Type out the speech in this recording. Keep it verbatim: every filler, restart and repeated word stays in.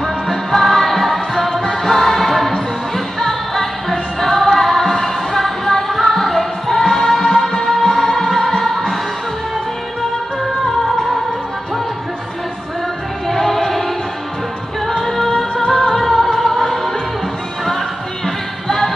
With fire, so much fire. When we sing about that first Noel, it's like a holiday spell. Sleigh bells, what a Christmas will create. With goodwill toward all, we will feel our spirits.